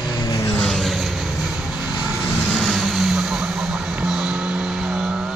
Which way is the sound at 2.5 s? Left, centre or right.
Centre.